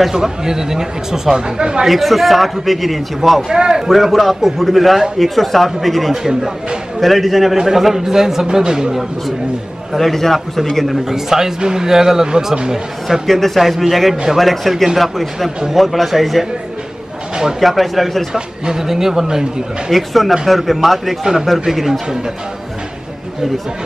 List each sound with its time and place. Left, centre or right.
0.1 s speech: centre
1.9 s a man's voice: centre
3.5 s speech: right
3.9 s a man's voice: centre
7.5 s a man's voice: centre
8.5 s speech: right
9.9 s a man's voice: centre
11.1 s a man's voice: centre
13.6 s a man's voice: centre
17.6 s a man's voice: centre
18.3 s a man's voice: centre
19.9 s a man's voice: centre
21.2 s a man's voice: centre